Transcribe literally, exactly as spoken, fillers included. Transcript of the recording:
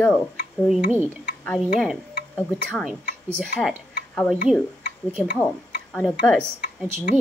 Go, who you meet, I B M, a good time, use your head, how are you? We came home, on a bus, engineer.